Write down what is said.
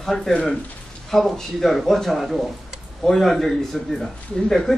할 때는 하복 시절을 고쳐가지고 보유한 적이 있습니다. 근데 그.